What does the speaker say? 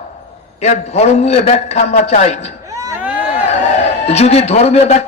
এর ধর্মীয় ব্যাখ্যা আমরা চাই। যদি ধর্মীয় ব্যাখ্যা